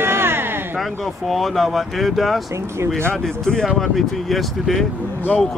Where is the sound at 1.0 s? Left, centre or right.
Centre.